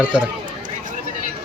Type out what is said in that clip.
ಇರ್ತಾರೆ.